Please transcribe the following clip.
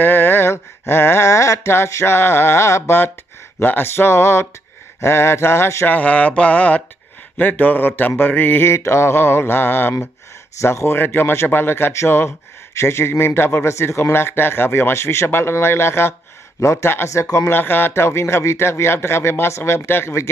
את השבת, לעשות את השבת לדורותם ברית עולם. זכור את יום השבת לקדשו, ששת ימים תעבוד ועשית כל מלאכתך, ויום השביעי שבת לאדוני אלוהיך. לא תעשה כל מלאכה, אתה ובנך ובתך ועבדך ובהמתך.